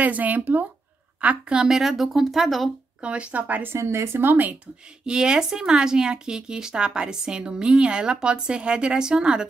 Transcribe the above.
Exemplo, a câmera do computador, como está aparecendo nesse momento. E essa imagem aqui que está aparecendo minha, ela pode ser redirecionada.